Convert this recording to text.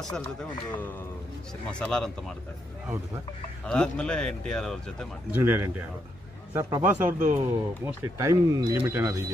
Sir ಜೊತೆ ಒಂದು cinema Salaar ಅಂತ ಮಾಡ್ತಾ ಇದ್ವಿ. ಹೌದು ಸರ್. ಅದಾದ್ಮೇಲೆ NTR ಅವ್ರ ಜೊತೆ ಮಾಡಿ. Junior NTR. Sir, Prabhas ಅವ್ರದ್ದು mostly time limit ಏನಾದ್ರು ಇದೆಯಾ?